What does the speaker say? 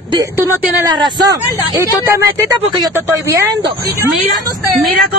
Tú no tienes la razón. Y tú te metiste porque yo te estoy viendo. Mira, mira cómo.